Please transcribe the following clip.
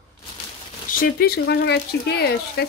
Je sais plus, parce que quand je regarde Chiqué, je suis fatiguée.